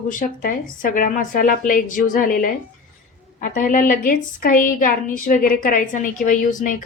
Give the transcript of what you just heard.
बघू शकताय सगळा मसाला आपला एकजीव झालेला आहे. आता ह्याला लगेच काही गार्निश वगैरे करायचं नाही किंवा यूज नाही.